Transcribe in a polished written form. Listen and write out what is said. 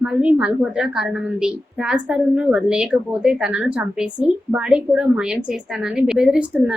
మల్వి మల్హోత్రా కారణమంది. రాజ్ తరుణ్ను వదిలేయకపోతే తనను చంపేసి బాడీ కూడా మాయం చేస్తానని బెదిరిస్తున్నారు.